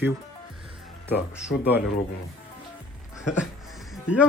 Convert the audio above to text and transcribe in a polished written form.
Так, що далі робимо? Я